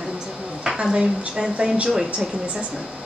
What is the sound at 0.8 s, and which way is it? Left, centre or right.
A woman's voice, right.